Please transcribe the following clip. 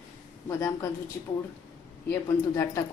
बदाम काजूची पूड ही आपण दुधात टाकू.